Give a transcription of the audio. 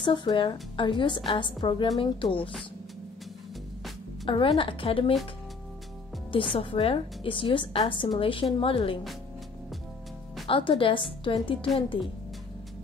Software are used as programming tools. Arena Academic. This software is used as simulation modeling. Autodesk 2020.